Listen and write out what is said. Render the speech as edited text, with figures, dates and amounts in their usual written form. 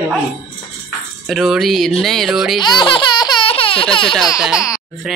रोड़ी नहीं, रोड़ी जो छोटा छोटा होता है।